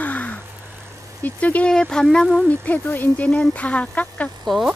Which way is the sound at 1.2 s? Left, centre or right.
Centre.